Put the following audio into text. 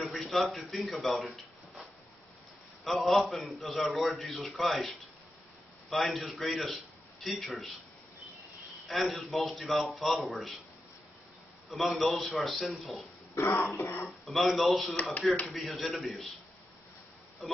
If we stop to think about it, how often does our Lord Jesus Christ find his greatest teachers and his most devout followers among those who are sinful, among those who appear to be his enemies,